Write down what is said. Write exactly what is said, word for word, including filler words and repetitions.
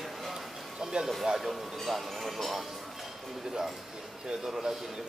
Sambil gerak jom mungkin kan perlu anu. Sambil gerak mungkin saya turun lagi.